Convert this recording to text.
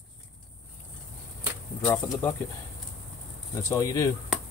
And drop it in the bucket. That's all you do.